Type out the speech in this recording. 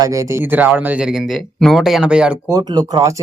అయితే ఇది రావడం అయితే జరిగింది. 186 కోట్లు క్రాస్.